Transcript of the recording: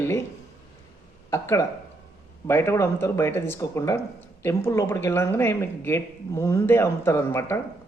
వెళ్ళి అక్కడ బయట కూడా అమ్ముతారు. బయట తీసుకోకుండా టెంపుల్ లోపలికి వెళ్ళంగానే మీకు గేట్ ముందే అమ్ముతారు అనమాట.